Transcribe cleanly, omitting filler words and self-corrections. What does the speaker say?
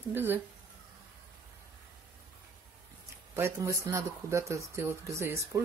Безе. Поэтому, если надо куда-то сделать безе, используйте.